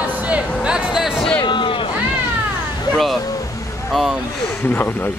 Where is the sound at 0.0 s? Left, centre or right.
Centre.